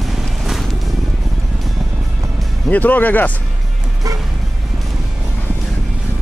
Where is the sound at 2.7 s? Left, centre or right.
Left.